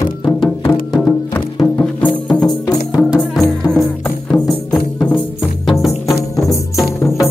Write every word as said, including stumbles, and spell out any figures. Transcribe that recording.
(no speech)